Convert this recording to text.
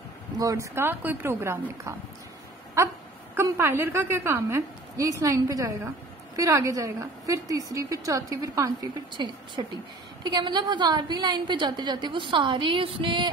Words का कोई programme लिखा। अब कंपाइलर का क्या काम है, ये इस लाइन पे जाएगा, फिर आगे जाएगा, फिर तीसरी, फिर चौथी, फिर पांचवी, फिर छठी, ठीक है। मतलब 1000वीं लाइन पे जाते जाते वो सारी उसने।